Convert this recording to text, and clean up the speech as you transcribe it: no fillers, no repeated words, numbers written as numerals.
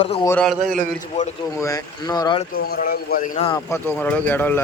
ஒரு ஆள் தான் இதில் விரித்து போட்டு தூங்குவேன். இன்னொரு ஆள் தூங்குற அளவுக்கு பார்த்தீங்கன்னா அப்பா தூங்குற அளவுக்கு இடம் இல்லை.